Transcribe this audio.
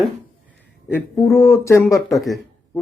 এই পুরো চেম্বারটাকে।